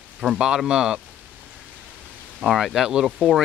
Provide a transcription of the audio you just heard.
From bottom up. All right, that little 4